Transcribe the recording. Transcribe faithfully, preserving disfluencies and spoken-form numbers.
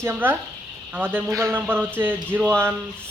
আমরা আমাদের mobile number হচ্ছে জিরো ওয়ান।